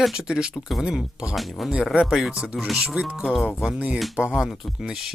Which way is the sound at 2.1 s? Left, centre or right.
Centre.